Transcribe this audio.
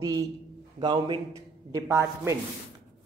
The government department.